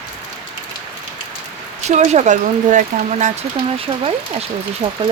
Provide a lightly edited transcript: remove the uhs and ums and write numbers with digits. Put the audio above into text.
শুভ সকাল বন্ধুরা, কেমন আছো তোমরা সবাই? আশা করছি সকলে।